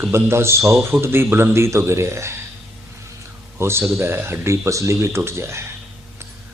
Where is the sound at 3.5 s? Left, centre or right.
Right.